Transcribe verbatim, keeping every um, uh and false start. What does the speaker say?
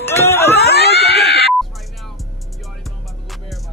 Right now, you already know I'm about to whip everybody.